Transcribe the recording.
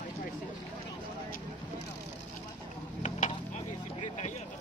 Esse preto aí, ó.